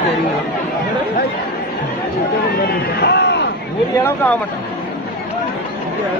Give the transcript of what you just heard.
ஒரு அளவுக்கு ஆக மாட்டான்.